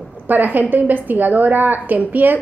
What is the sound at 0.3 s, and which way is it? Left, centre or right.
A woman's voice, right.